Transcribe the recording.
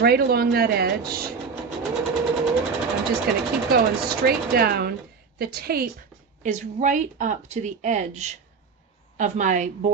Right along that edge. I'm just going to keep going straight down. The tape is right up to the edge of my